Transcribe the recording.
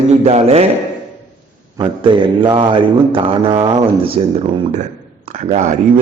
தெரிஞ்சுக்கிட்டாலே மற்ற எல்லா அறிவும் தானாக வந்து சேர்ந்துரும்ன்றார். ஆக அறிவு.